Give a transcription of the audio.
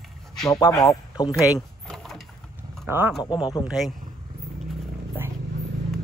131 thùng thiền. Đó, 131 thùng thiền. Đây.